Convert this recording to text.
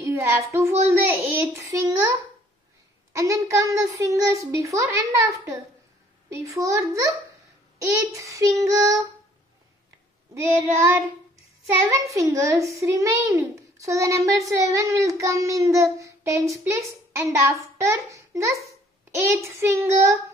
You have to fold the eighth finger and then count the fingers before and after. Before the eighth finger, there are 7 fingers remaining. So the number 7 will come in the tens place, and after the eighth finger,